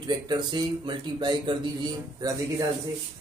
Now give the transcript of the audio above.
Vector से multiply कर दीजिए। जरा देखिए ध्यान से।